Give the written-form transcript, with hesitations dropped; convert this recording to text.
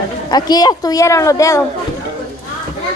Aquí ya estuvieron los dedos.